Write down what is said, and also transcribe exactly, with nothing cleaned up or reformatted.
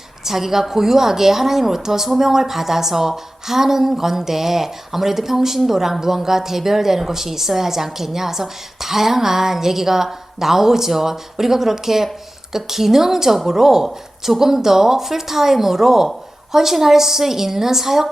자기가 고유하게 하나님으로부터 소명을 받아서 하는 건데 아무래도 평신도랑 무언가 대별되는 것이 있어야 하지 않겠냐. 그래서 다양한 얘기가 나오죠. 우리가 그렇게 그 기능적으로 조금 더 풀타임으로 헌신할 수 있는 사역.